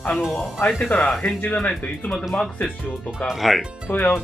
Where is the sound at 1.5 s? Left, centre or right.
Left.